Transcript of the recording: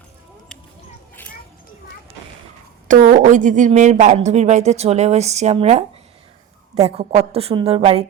তো ওই দিদির মেয়ের বান্ধবীর বাড়িতে চলেও এসেছি আমরা। দেখো কত সুন্দর বাড়ি।